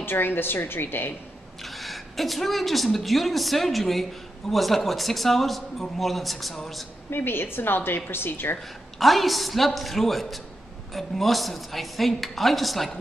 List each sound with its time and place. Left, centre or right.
0.0 s a woman's voice: left
1.6 s a woman's voice: centre
7.1 s a woman's voice: left
9.0 s speech: centre